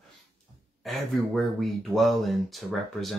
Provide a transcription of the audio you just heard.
Everywhere we dwell in to represent.